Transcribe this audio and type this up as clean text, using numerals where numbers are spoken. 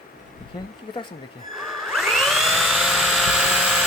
이렇게 닦습니다. 이렇게.